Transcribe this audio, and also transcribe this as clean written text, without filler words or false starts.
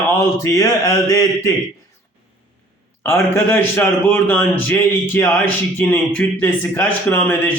6'yı elde ettik. Arkadaşlar buradan C2H2'nin kütlesi kaç gram edecek?